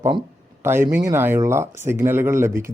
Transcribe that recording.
ഒപ്പം ടൈമിങ്ങിനായുള്ള സിഗ്നലുകൾ ലഭിക്കുന്നു.